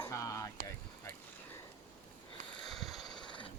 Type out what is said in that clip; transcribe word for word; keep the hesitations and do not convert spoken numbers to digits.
ಹಾಂ, ಆಯ್ತು ಆಯ್ತು ಆಯ್ತು.